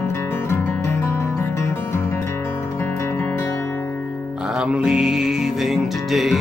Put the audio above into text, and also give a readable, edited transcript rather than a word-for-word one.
I'm leaving today.